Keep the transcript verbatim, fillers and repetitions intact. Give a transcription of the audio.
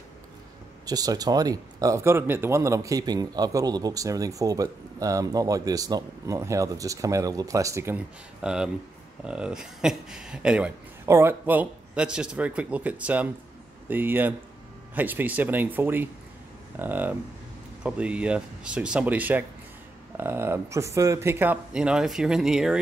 Just so tidy. Uh, I've got to admit, the one that I'm keeping, I've got all the books and everything for, but um, not like this, not, not how they've just come out of the plastic and... Um, uh, anyway, all right, well, that's just a very quick look at um, the uh, H P seventeen forty. Um, probably uh, suits somebody's shack. Uh, prefer pickup, you know, if you're in the area.